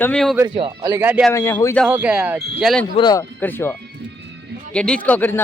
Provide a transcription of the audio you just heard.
તમે શું કરશો? ઓલી ગાડી આવે અહીંયા હુઈ જાઓ કે ચેલેન્જ પૂરો કરશો કે ડિસ્કો કરી?